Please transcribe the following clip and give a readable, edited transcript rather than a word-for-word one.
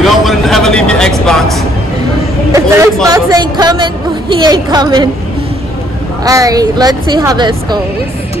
You don't want to ever leave your Xbox. If the Xbox ain't coming, he ain't coming. All right, let's see how this goes.